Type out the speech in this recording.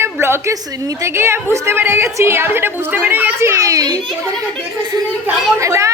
ব্লকে নিতে গিয়ে আমি বুঝতে পেরে গেছি, আমি সেটা বুঝতে পেরে গেছি। তোদেরকে দেখে শুনে কেমন। না।